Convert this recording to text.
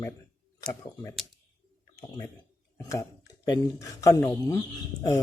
เม็ดครับ6เม็ด6เม็ดนะครับเป็นขนม